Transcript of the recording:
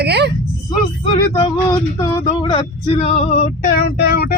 সুসুরি তখন তো দৌড়াচ্ছিল, ট্যাও ট্যাও।